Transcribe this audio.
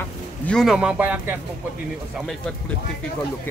Yu no man bai a kerstboom poti ini yu oso, a man e verplicht yu fu go luku